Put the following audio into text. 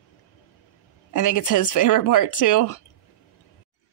I think it's his favorite part too.